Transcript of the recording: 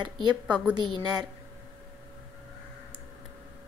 எப்பகுதியினர்?